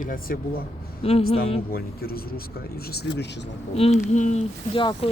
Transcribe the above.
Вентиляція була, ставимо угольники, розгрузка і вже слідуючий знак. Угу. Дякую.